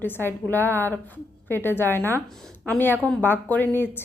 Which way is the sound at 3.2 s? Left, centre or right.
Left.